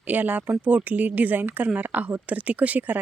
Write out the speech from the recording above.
याला आपण पोटली डिझाईन करणार आहोत, तर ती कशी करायची.